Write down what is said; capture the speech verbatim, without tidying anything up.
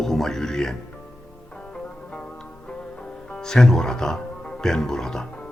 Ruhuma yürüyen. Sen orada, ben burada.